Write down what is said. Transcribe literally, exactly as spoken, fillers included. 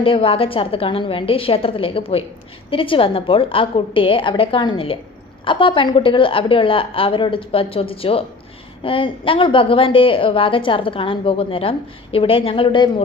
വാകച്ചാർത്ത് കാണാൻ വേണ്ടി ക്ഷേത്രത്തിലേക്ക് പോയി. തിരിച്ചു വന്നപ്പോൾ ആ കുട്ടിയെ അവിടെ കാണുന്നില്ല. അപ്പോൾ ആ പെൺകുട്ടികൾ അവിടെയുള്ള അവരോട് ചോദിച്ചു, ഞങ്ങൾ ഭഗവാന്റെ വാകച്ചാർത്ത് കാണാൻ പോകുന്നേരം ഇവിടെ ഞങ്ങളുടെ.